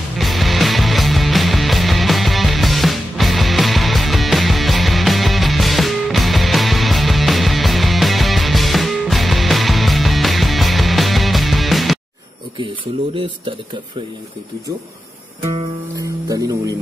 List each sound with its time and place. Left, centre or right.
0.2 s music: centre
12.5 s a sound: right
15.5 s music: centre